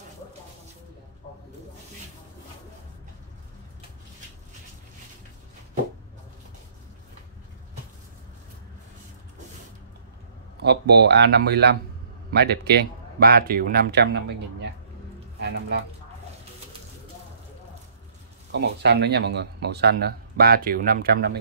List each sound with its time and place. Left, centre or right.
10.6 s speech: right
18.5 s speech: right